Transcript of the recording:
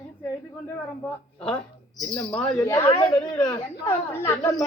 செய்து கொண்டே வரம்பா. என்னம்மா, என்ன என்ன நடிக்கிற? என்ன?